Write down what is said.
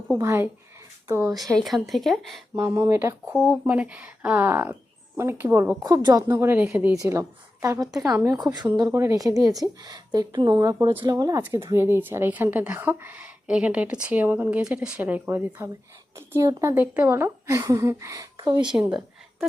ভাই। তো সেইখান থেকে মামাম এটা খুব মানে মানে কি বলবো, খুব যত্ন করে রেখে দিয়েছিল। তারপর থেকে আমিও খুব সুন্দর করে রেখে দিয়েছি। তো একটু নোংরা পড়েছিল বলে আজকে ধুয়ে দিয়েছি। আর এইখানটা দেখো, এইখানটা একটু ছিঁড়ে মতন গিয়েছে, এটা সেলাই করে দিতে হবে। কি কিউট না দেখতে বলো, খুবই সুন্দর। তো।